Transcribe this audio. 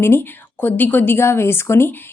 కొద్ది కొద్దిగా వేసుకొని.